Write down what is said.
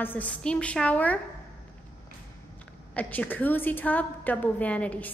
Has a steam shower, a jacuzzi tub, double vanity